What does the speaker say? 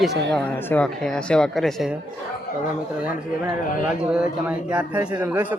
સેવા કરે છે. તો મિત્રો, એન્ડ સુધી બનાવી. લાલજીભાઈ વચ્ચેમાં તૈયાર થાય છે, તમે જોઈ શકો.